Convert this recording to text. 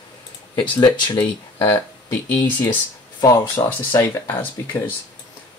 It's literally the easiest file size to save it as, because